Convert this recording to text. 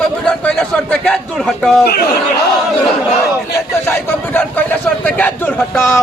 Computer Kailashahar থেকে দূর হটাও। সাই কম্পিউটার কৈলাসহর থেকে দূর হটাও।